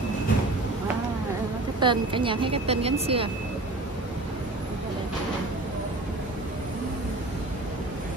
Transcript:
Cái tên, cả nhà thấy cái tên gánh xưa.